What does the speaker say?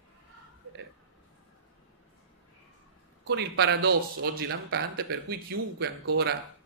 Con il paradosso oggi lampante per cui chiunque ancora